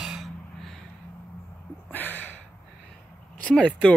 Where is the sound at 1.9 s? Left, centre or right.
Left.